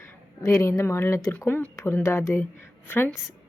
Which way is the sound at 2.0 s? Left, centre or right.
Left.